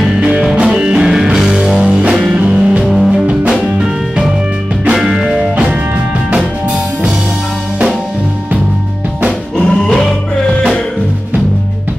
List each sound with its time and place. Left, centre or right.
0.1 s music: centre
1.9 s music: right
2.8 s music: centre
5.0 s music: centre
9.6 s music: centre